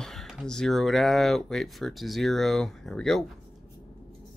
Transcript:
Zero it out, wait for it to zero. There we go.